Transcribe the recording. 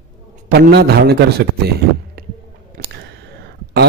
पन्ना धारण कर सकते हैं।